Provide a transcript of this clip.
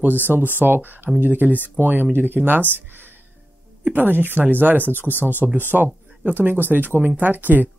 Posição do Sol à medida que ele se põe, à medida que ele nasce. E para a gente finalizar essa discussão sobre o Sol, eu também gostaria de comentar que